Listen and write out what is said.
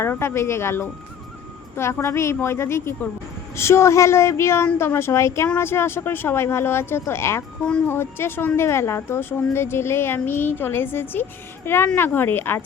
12টা বেজে গেল। তো এখন আমি এই ময়দা দিয়ে কী করব? So hello everyone, তোমরা সবাই কেমন আছো? আশা করি সবাই ভালো আছো। তো এখন হচ্ছে সন্ধেবেলা, তো সন্ধে জেলে আমি চলে এসেছি রান্নাঘরে। আজ।